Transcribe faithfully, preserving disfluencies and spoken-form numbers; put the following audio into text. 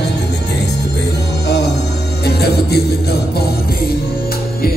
Keeping it gangster, baby. Uh, and never giving up on me. Yeah.